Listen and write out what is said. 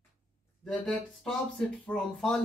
that stops it from falling.